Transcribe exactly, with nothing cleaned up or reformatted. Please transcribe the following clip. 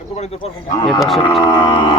এ পাশে।